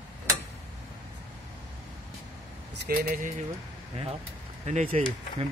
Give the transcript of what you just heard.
इसके NHA? NHA.